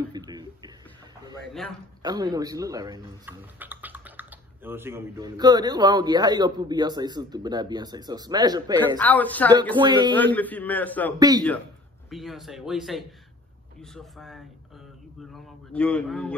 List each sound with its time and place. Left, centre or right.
0.0 s a sound: centre
2.0 s speech: centre
8.7 s speech: centre
9.8 s speech: centre
10.1 s a man's voice: centre
11.1 s speech: centre
12.1 s a man's voice: centre